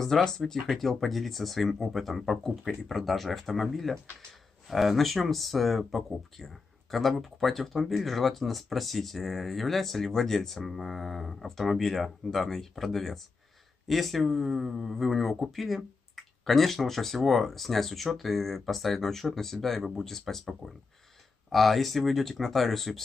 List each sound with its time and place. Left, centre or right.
0.0 s speech: centre